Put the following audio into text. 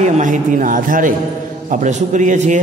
માહિતીના આધારે આપણે શું કરીએ છીએ?